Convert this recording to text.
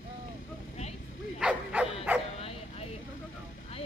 Right? Yeah, no, I.